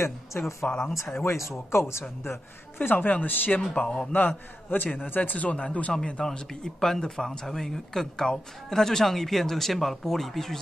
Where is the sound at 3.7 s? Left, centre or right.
Left.